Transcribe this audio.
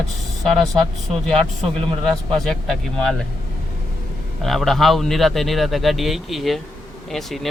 750થી 800 kilometre આસપાસ એક ટાંકીમાં હાલે. અને આપણે હાવ નિરાતે નિરાતે ગાડી હાંકી છે, 80.